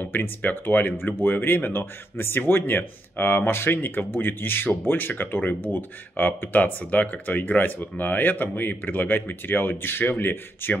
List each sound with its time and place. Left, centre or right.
0.0 s speech: left